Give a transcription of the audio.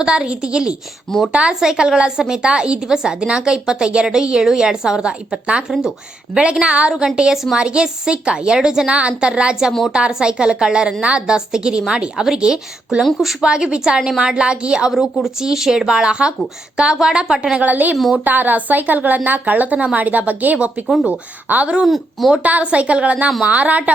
ರೀತಿಯಲ್ಲಿ ಮೋಟಾರ್ ಸೈಕಲ್ಗಳ ಸಮೇತ ಈ ದಿವಸ ದಿನಾಂಕ 22/7/2024ರಂದು ಬೆಳಗಿನ 6 ಗಂಟೆಯ ಸುಮಾರಿಗೆ ಸಿಕ್ಕ ಎರಡು ಜನ ಅಂತಾರಾಜ್ಯ ಮೋಟಾರ್ ಸೈಕಲ್ ಕಳ್ಳರನ್ನ ದಸ್ತಗಿರಿ ಮಾಡಿ ಅವರಿಗೆ ಕುಲಂಕುಷವಾಗಿ ವಿಚಾರಣೆ ಮಾಡಲಾಗಿ ಅವರು ಕುಡಚಿ, ಶೇಡ್ಬಾಳ ಹಾಗೂ ಕಾಗವಾಡ ಪಟ್ಟಣಗಳಲ್ಲಿ ಮೋಟಾರ್ ಸೈಕಲ್ಗಳನ್ನ ಕಳ್ಳತನ ಮಾಡಿದ ಬಗ್ಗೆ ಒಪ್ಪಿಕೊಂಡು ಅವರು ಮೋಟಾರ್ ಸೈಕಲ್ಗಳನ್ನ ಮಾರಾಟ.